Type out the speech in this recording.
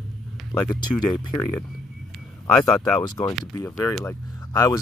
like a 2-day period. I thought that was going to be a very, like, I was